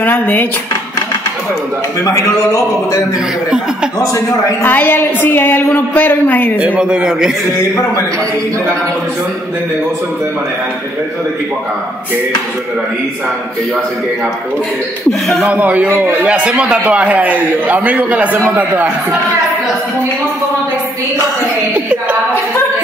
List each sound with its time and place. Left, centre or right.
0.0 s a woman's voice: left
2.0 s speech: left
3.4 s a man's voice: centre
4.6 s a woman's voice: left
6.6 s a man's voice: centre
15.0 s speech: centre
15.4 s a man's voice: right